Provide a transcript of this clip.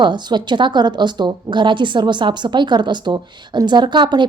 स्वच्छता करत असतो, घराची सर्व साफसफाई करत असतो आणि जर का आपण हे